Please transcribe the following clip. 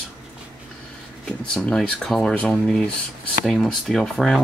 Getting some nice colors on these stainless steel Fralins.